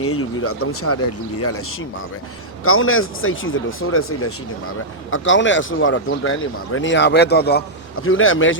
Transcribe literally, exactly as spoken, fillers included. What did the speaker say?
ရေးယူပြီးတော့အသုံးချတဲ့လူတွေကလည်းရှိမှာပဲ။ကောင်းတဲ့စိတ်ရှိသလိုဆိုးတဲ့စိတ်လည်းရှိနေမှာပဲ။အကောင်းတဲ့အဆိုးကတော့ဒွန်တွဲနေမှာဘယ်နေရာပဲသွားသွားအဖြူနဲ့အမဲ။